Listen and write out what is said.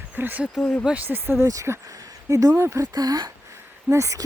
Красотою, бачите, садочка. І думаю про те, наскільки.